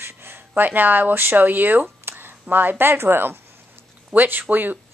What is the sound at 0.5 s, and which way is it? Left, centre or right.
Speech, right.